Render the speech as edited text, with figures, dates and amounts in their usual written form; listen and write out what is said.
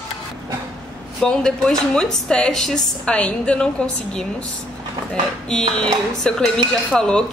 Bom, depois de muitos testes, ainda não conseguimos, né? E o seu Clemi já falou.